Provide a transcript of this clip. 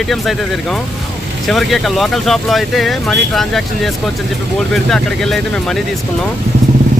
ATMs అయితే తిరిగాం. చివరికి ఇక్కడ లోకల్ షాప్లో అయితే మనీ ట్రాన్సాక్షన్ చేసుకోవచ్చు అని చెప్పి బోర్డు పెడితే అక్కడికి వెళ్ళి అయితే మేము మనీ తీసుకున్నాం.